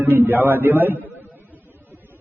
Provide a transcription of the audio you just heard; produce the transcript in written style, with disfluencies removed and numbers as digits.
જવા દેવાય?